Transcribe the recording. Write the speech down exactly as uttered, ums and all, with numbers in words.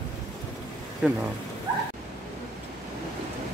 Genau.